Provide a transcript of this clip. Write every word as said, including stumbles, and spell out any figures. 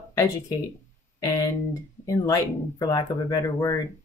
Educate and enlighten, for lack of a better word.